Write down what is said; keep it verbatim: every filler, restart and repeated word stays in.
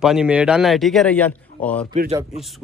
पानी में डालना है, ठीक है रैयान। और फिर जब इस।